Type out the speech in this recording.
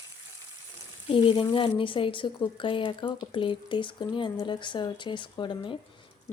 ఈ విధంగా అన్ని సైడ్స్ కుక్ అయ్యాక ఒక ప్లేట్ తీసుకుని అందులోకి సర్వ్ చేసుకోవడమే.